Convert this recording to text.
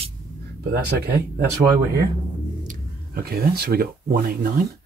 But that's okay, that's why we're here. Okay then, so we got 189.